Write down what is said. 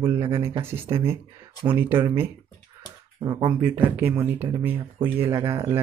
लगाने का सिस्टम है मॉनिटर में, कंप्यूटर के मॉनिटर में आपको ये